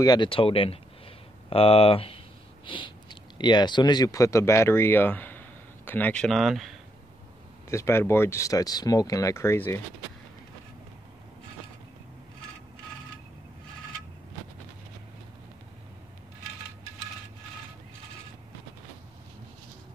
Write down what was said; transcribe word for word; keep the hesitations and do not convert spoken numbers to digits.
We got it towed in. Uh, yeah, as soon as you put the battery uh, connection on, this bad boy just starts smoking like crazy.